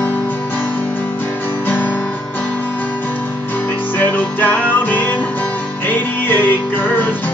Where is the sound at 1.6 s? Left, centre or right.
Left.